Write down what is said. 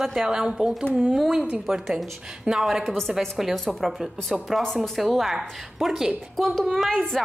Da tela é um ponto muito importante na hora que você vai escolher o seu próximo celular. Por quê? Quanto mais